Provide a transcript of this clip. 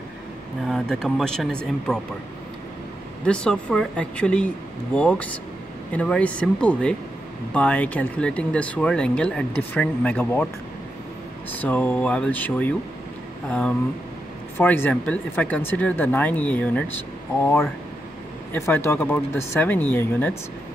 the combustion is improper. This software actually works in a very simple way by calculating the swirl angle at different megawatt. So I will show you. For example, if I consider the 9 EA units, or if I talk about the 7 EA units.